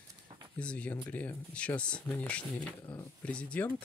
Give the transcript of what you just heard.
Из Венгрии. Сейчас нынешний президент.